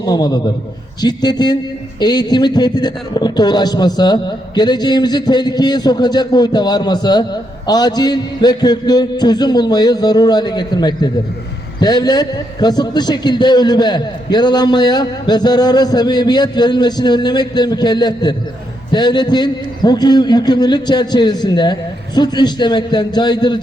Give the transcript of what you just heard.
Olmamalıdır. Şiddetin eğitimi tehdit eder boyuta ulaşması, geleceğimizi tehlikeye sokacak boyuta varması, acil ve köklü çözüm bulmayı zaruri hale getirmektedir. Devlet kasıtlı şekilde ölüme, yaralanmaya ve zarara sebebiyet verilmesini önlemekle mükelleftir. Devletin bu yükümlülük çerçevesinde suç işlemekten caydırıcı